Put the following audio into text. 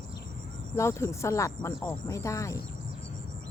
เราถึงสลัดมันออกไม่ได้